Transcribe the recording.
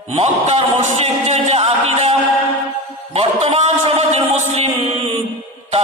মক্কার মুশরিকদের যে আকীদা, বর্তমান সমাজের মুসলিম।